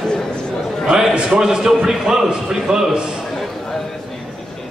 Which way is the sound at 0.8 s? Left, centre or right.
Right.